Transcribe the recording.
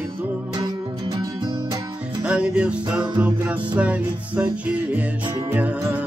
Дом, а где в саду красавица черешня.